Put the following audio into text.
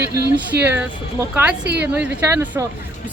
Інші локації. Ну і звичайно, що.